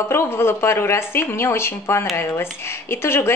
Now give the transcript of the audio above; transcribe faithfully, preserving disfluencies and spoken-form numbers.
Попробовала пару раз, и мне очень понравилось. И тоже.